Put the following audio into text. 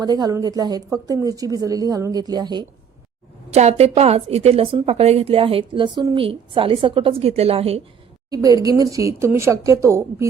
मध्ये घालून घेतले आहेत. फक्त मिरची भिजवलेली घालून घेतली आहे. 4 ते 5 इथे लसूण पाकळ्या घेतल्या आहेत. लसूण मी सालीसकटच घेतलेला आहे. ही बेडगी मिरची तुम्ही शक्यतो.